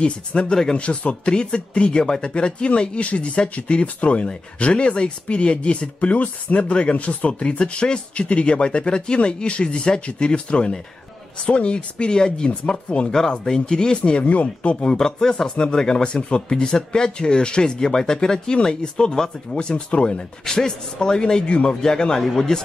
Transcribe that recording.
10, Snapdragon 630, 3 ГБ оперативной и 64 встроенной. Железо Xperia 10 Plus, Snapdragon 636, 4 ГБ оперативной и 64 встроенной. Sony Xperia 1 смартфон гораздо интереснее, в нем топовый процессор Snapdragon 855, 6 ГБ оперативной и 128 встроенной. 6,5 дюймов диагональ его дисплея.